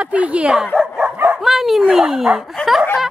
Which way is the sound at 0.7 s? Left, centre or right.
Centre.